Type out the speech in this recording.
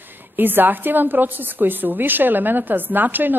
I zahtjevan proces koji se u više elemenata značajno